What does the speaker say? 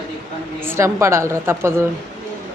శ్రమ పడాలిరా, తప్పదు.